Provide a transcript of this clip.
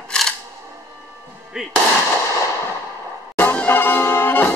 Three.